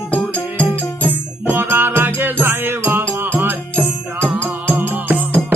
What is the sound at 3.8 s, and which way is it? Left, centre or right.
Music, right.